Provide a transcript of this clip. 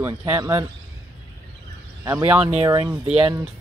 Encampment, and we are nearing the end.